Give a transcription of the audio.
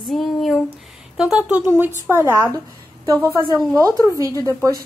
Então tá tudo muito espalhado. Então eu vou fazer um outro vídeo depois.